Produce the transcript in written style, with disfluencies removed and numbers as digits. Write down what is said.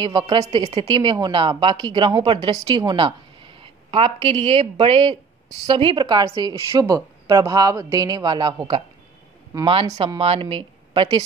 वक्रस्थ स्थिति में होना, बाकी ग्रहों पर दृष्टि होना आपके लिए बड़े सभी प्रकार से शुभ प्रभाव देने वाला होगा। मान सम्मान में, प्रतिष्ठा।